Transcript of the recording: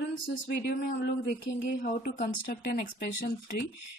इस वीडियो में हम लोग देखेंगे how to construct an expression tree.